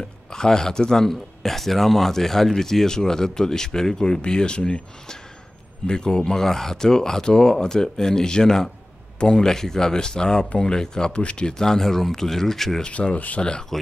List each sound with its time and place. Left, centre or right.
0.3 s speech: centre
12.8 s speech: left
13.4 s speech: left